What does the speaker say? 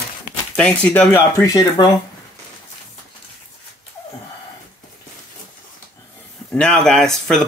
Thanks, CW. I appreciate it, bro. Now, guys, for the